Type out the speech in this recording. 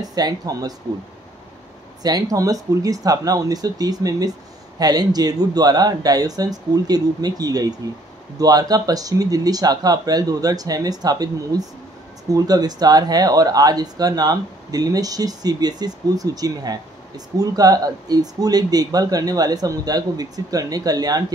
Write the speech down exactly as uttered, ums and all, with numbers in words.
Saint Thomas school. Saint Thomas school की स्थापना उन्नीस सौ तीस में मिस हेलेन जेरवुड द्वारा डायोसेसन स्कूल के रूप में की गई थी। द्वारका पश्चिमी दिल्ली शाखा अप्रैल दो हज़ार छह में स्थापित मूल स्कूल का विस्तार है और आज इसका नाम दिल्ली में शीर्ष C B S E school सूची में है। स्कूल का स्कूल एक देखभाल करने वाले समुदाय को विकसित करने, कल्याण के।